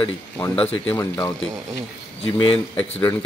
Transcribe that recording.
गाडी Honda city म्हणटा हांव ती जी मेन एक्सिडंट.